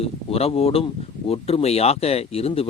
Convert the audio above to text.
உறவோடும் ஒற்றுமையாக இருந்து.